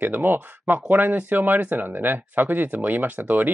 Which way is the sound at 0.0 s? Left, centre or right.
Right.